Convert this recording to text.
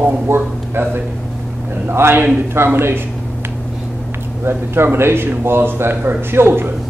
Work ethic and an iron determination. That determination was that her children